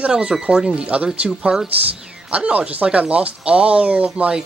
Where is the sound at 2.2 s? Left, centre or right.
Right.